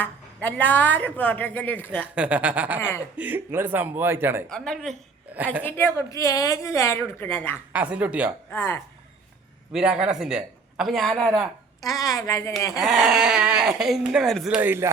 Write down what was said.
എല്ലാരും ഫോട്ടോത്തിലെടുക്കുക. നിങ്ങളൊരു സംഭവമായിട്ടാണ്. നമ്മൾ അച്ഛന്റെ കുട്ടി ഏത് നേരം എടുക്കണതാ. അസിന്റെ കുട്ടിയോ? ആ. വിരാഖാൻ അസിന്റെ. അപ്പൊ ഞാനാരാ? ആ, അങ്ങനെ. എന്നെ മനസ്സിലായില്ല.